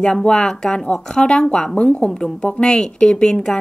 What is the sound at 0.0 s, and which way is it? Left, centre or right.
A woman's voice, left.